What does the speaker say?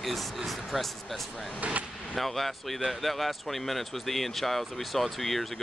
Is the press's best friend. Now, lastly, that last 20 minutes was the Ian Chiles that we saw 2 years ago.